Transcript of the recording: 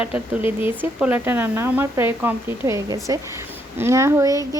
তুলে দিয়েছি। পোলাটা রান্না আমার প্রায় কমপ্লিট হয়ে গেছে। হয়ে গিয়ে।